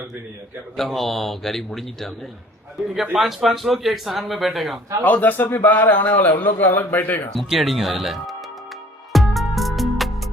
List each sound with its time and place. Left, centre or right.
0.8 s a man's voice: centre
3.2 s a man's voice: centre
5.0 s a man's voice: left
7.3 s a man's voice: centre
9.1 s music: centre